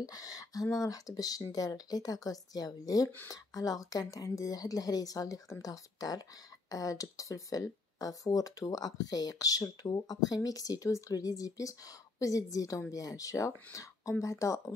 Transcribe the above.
هنا رحت باش ندير les tacos ديالي. Alors كانت عندي هاد الهريسه اللي خدمتها في الدار، جبت فلفل فورتو، après قشرتو، après ميكسيتو، زدتلو les épices وزيت زيتون bien sûr. ومن بعد.